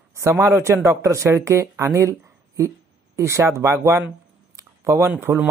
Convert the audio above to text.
समालोचन डॉक्टर शेळके, अनिल इशाद बागवान, पवन.